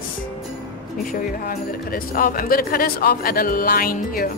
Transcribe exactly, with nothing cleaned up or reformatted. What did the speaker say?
Let me show you how I'm gonna cut this off. I'm gonna cut this off at a line here.